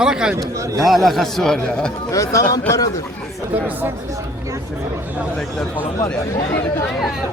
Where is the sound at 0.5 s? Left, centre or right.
Right.